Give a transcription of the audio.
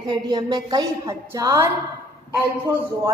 Antheridium में कई हजार एंथ्रोजोइड।